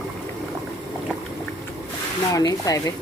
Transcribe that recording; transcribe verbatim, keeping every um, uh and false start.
หม้อนี้ใส่ไป